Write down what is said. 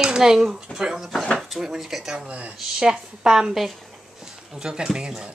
Evening. Put it on the plate. Do it when you get down there. Chef Bambi. Oh, don't get me in it.